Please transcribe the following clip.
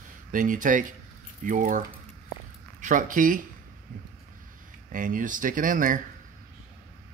Then you take your truck key and you just stick it in there.